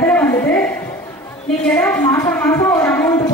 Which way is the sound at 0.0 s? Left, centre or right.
Centre.